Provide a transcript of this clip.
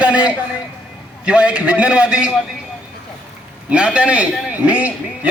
किंवा एक विज्ञानवादी नात्याने मी.